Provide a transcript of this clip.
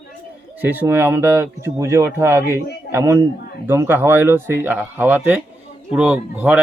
সেই সময় আমরা কিছু বুঝে ওঠা আগেই এমন দমকা হাওয়া এলো, সেই হাওয়াতে পুরো ঘর।